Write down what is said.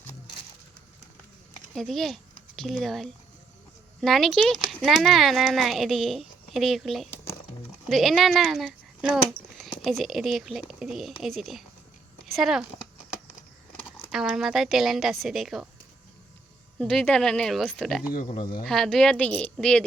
এদিকে খিলি দেওয়াল না নাকি? না না না না, এদিকে এদিকে খুলে। না না না, নো, এই যে এদিকে খুলে, এদিকে, এই যে সারো। আমার মাথায় ট্যালেন্ট আছে দেখো, দুই ধরনের বস্তুটা। এদিকে খোলা যায়। হ্যাঁ, দুই দিকে, দুই।